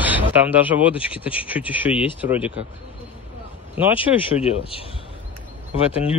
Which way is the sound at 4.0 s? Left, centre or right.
Left.